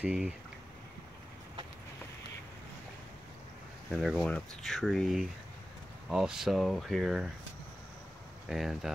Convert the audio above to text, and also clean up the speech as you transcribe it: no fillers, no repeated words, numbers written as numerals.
See, and they're going up the tree also here. And